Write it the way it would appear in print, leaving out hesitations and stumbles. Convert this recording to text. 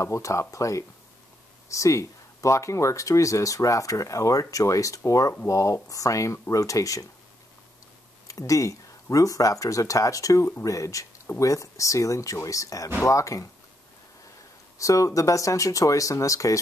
Double top plate. C. Blocking works to resist rafter or joist or wall frame rotation. D. Roof rafters attached to ridge with ceiling joists and blocking. So the best answer choice in this case